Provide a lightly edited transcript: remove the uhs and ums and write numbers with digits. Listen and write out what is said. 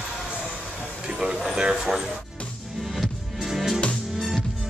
People are there for you.